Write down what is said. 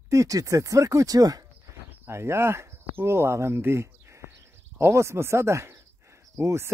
Ptičice cvrkuću, a ja u lavandi. Ovo smo sada u